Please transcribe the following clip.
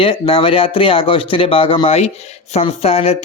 നവരാത്രി ആഘോഷത്തിന്റെ ഭാഗമായി സംസ്ഥാനത്ത്.